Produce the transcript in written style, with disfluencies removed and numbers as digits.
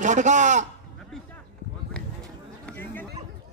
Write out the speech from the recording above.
झटका।